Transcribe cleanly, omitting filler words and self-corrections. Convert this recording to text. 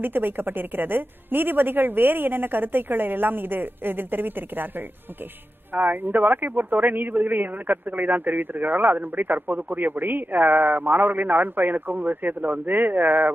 முடித்து வைக்கப்பட்டிருக்கிறது. நீதிபதிகள் வேறு என்னென்ன கருத்துக்களை எல்லாம் இதில் தெரிவித்திருக்கிறார்கள் முகேஷ்? இந்த வழக்கை பொறுத்தவரை நீதிபதிகள் இரண்டு கருத்துக்களை தான் தெரிவித்திருக்கிறார்கள். அதன்படி தற்போது கூறியபடி மாணவர்களின் நலன் பயனுக்கும் விஷயத்துல வந்து